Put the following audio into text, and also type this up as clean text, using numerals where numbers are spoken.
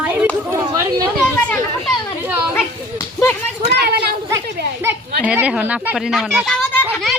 হ্যাঁ দেখো না পারি না মানুষ।